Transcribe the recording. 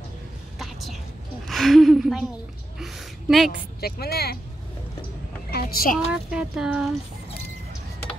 Gotcha. Funny. Next. Check mo na. I'll check. Four petals.